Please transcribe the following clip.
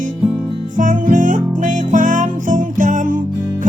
ฟังลึกในความทรงจำ